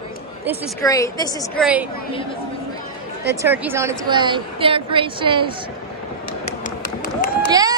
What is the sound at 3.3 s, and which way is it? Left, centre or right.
A woman's voice, centre.